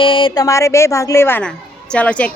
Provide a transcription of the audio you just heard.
તમારે બે ભાગ લેવાના. ચલો, ચેક.